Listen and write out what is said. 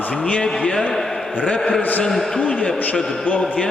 W niebie reprezentuje przed Bogiem.